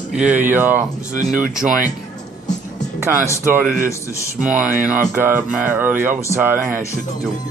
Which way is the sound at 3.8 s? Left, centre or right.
Centre.